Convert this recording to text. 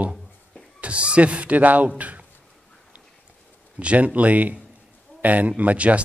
To sift it out gently and majestically.